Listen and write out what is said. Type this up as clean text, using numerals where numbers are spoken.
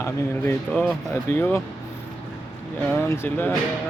Amin rito, Rio. Yan sila.